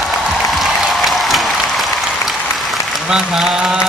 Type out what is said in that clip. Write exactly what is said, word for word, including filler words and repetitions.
ขอบคุณมากครับ